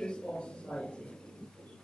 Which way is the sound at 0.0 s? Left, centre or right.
Left.